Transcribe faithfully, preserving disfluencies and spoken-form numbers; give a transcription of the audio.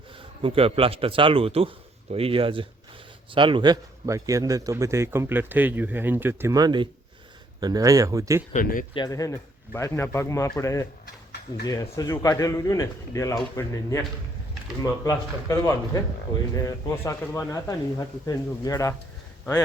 શું કહેવાય, પ્લાસ્ટર ચાલુ હતું, તો એ આજ ચાલુ છે. બાકી અંદર તો બધે કમ્પ્લીટ થઈ ગયું છે, અહીંથી માંડી અને અહીંયા સુધી. અને અત્યારે છે ને બહારના ભાગમાં આપણે જે સજુ કાઢેલું રહ્યું ને ડેલા ઉપરને ત્યાં, એમાં પ્લાસ્ટર કરવાનું છે. તો એને ટોસા કરવાના હતા ને, એ હાટું થઈને જો મેળા અહીંયા.